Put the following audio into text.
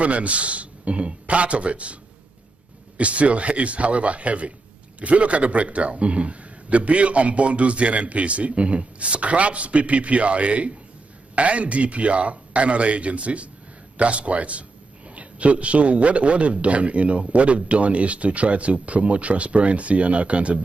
Governance part of it is, however, heavy. If you look at the breakdown, the bill unbundles the NNPC, scraps PPPRA and DPR and other agencies. That's quite. So what they've done, you know, what they've done is to try to promote transparency and accountability.